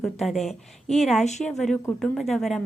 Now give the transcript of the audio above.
ಸಿಗುತ್ತದೆ. ಈ ರಾಶಿಯವರು ಕುಟುಂಬದವರ.